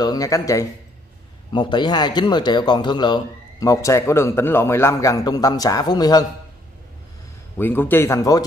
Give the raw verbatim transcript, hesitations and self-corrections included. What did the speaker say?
Lượng nha các anh chị. một tỷ hai chín mươi triệu còn thương lượng. Một sẹt của đường tỉnh lộ mười lăm gần trung tâm xã Phú Mỹ Hưng, huyện Củ Chi, thành phố.